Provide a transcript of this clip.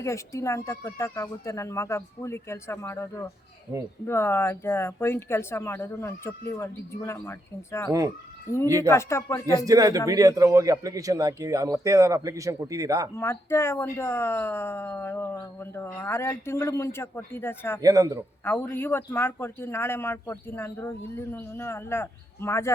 ಎಷ್ಟು ದಿನ ಅಂತ ಕಟ್ಟೋಕ್ಕಾಗುತ್ತೆ? ನನ್ನ ಮಗ ಕೂಲಿ ಕೆಲಸ ಮಾಡೋದು, ಪೈಂಟ್ ಕೆಲಸ ಮಾಡೋದು, ನಾನು ಚಪ್ಪಲಿ ಹೊಲ್ದು ಜೀವನ ಮಾಡ್ತೀನಿ ಸರ್. ಹಿಂಗೆ ಈಗ ಕಷ್ಟಪಡ್ತಾ ಎಷ್ಟ್ ದಿನ ಆಯ್ತು ಬಿಡಿ ಹತ್ರ ಹೋಗಿ ಅಪ್ಲಿಕೇಶನ್ ಹಾಕಿ? ಮತ್ತೆ ಏನಾದ್ರು ಅಪ್ಲಿಕೇಶನ್ ಕೊಟ್ಟಿದ್ದೀರಾ? ಮತ್ತೆ ಒಂದು ಒಂದು 6-7 ತಿಂಗಳು ಮುಂಚೆ ಕೊಟ್ಟಿದ್ದೆ ಸರ್. ಏನಂದ್ರು? ಅವರು ಇವತ್ತು ಮಾಡ್ಕೊಡ್ತೀನಿ, ನಾಳೆ ಮಾಡ್ಕೊಡ್ತೀನಿ ಅಂದರು. ಇಲ್ಲಿನೂ ಅಲ್ಲ ಮಾಜ.